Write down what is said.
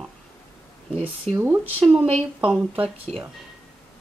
Nesse último meio ponto aqui, ó.